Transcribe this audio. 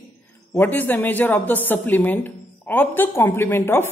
What is the measure of the supplement of the complement of